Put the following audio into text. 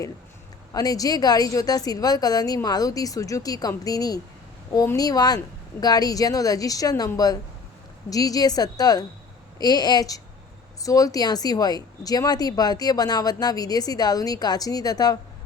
અને જે ગાડી જોતા સિલ્વર કલરની મારુતિ સુઝુકી કંપનીની ઓમની વાન ગાડી, જેનો register number GJ 17 AH 1683 હોય, જેમાંથી ભારતીય બનાવટના વિદેશી દારૂની કાચની તથા.